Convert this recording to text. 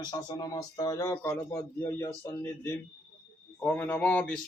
শাসনমস্তায় কল্পধ্যয় সন্নিধিম। ওং নমো।